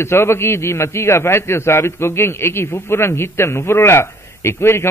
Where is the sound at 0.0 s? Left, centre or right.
Left.